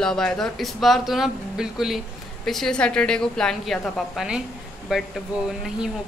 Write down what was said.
बुलावा आया था। और इस बार तो ना बिल्कुल ही पिछले सैटरडे को प्लान किया था पापा ने, बट वो नहीं हो।